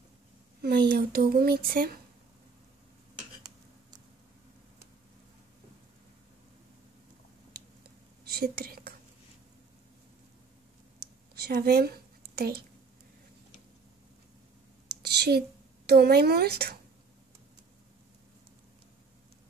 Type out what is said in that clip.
Mai iau două gumițe. Și trec. Și avem 3. Și tot mai mult.